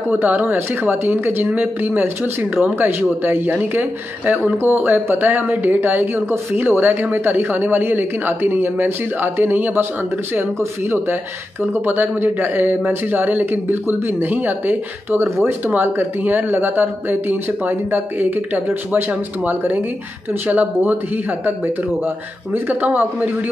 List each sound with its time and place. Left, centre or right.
0.1 s speech: right
10.6 s speech: right
22.0 s speech: right